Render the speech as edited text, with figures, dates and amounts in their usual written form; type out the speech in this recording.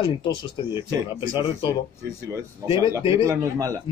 Talentoso este director, a pesar de todo. Sí, lo es. O sea, la película no es mala.